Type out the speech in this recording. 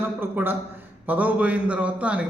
అయినప్పుడు కూడా పదవి పోయిన తర్వాత ఆయనకి.